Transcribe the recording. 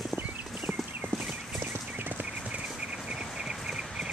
(no speech)